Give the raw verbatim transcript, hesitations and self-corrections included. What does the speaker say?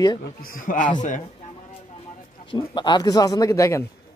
কিছু আছে। আর কিছু আছে নাকি দেখেন।